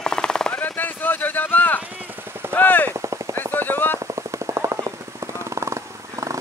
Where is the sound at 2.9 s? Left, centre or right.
Right.